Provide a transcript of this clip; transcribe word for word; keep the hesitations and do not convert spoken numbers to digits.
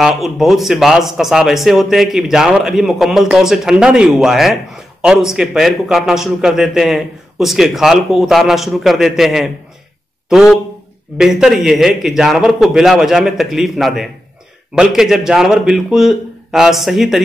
बहुत से बाज़ कसाब ऐसे होते हैं कि जानवर अभी मुकम्मल तौर से ठंडा नहीं हुआ है और उसके पैर को काटना शुरू कर देते हैं, उसके खाल को उतारना शुरू कर देते हैं। तो बेहतर यह है कि जानवर को बिला वजह में तकलीफ ना दें, बल्कि जब जानवर बिल्कुल आ, सही तरीके।